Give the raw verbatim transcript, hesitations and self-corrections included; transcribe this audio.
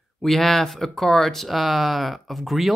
We have a card uh, of Greel.